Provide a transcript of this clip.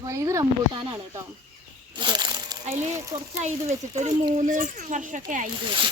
അതുപോലെ ഇത് റംബൂട്ടാനാണ് കേട്ടോ. ഇത് അതിൽ കുറച്ചായി ഇത് വെച്ചിട്ട് ഒരു 3 വർഷമൊക്കെ ആയി ഇത് വെച്ചിട്ട്.